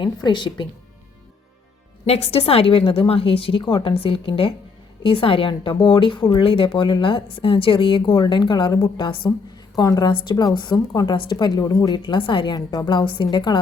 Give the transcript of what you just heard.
Free shipping. Next sari വരുന്നത് Maheshwari cotton സിൽക്കിന്റെ ഈ സാരിയാണ് കേട്ടോ. ബോഡി ഫുള്ള് ഇതേപോലുള്ള ചെറിയ ഗോൾഡൻ കളർ ബുട്ടാസും കോൺട്രാസ്റ്റ് ബ്ലൗസും കോൺട്രാസ്റ്റ് പല്ലോടും കൂടിയിട്ടുള്ള സാരിയാണ് കേട്ടോ. ബ്ലൗസിന്റെ കളർ.